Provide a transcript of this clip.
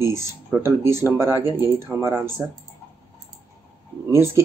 20, total 20 number आ गया। यही था हमारा आंसर। मीन्स कि।